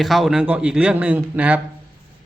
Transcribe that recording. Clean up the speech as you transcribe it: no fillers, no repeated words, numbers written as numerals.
เข้านั้นก็อีกเรื่องหนึ่งนะครับ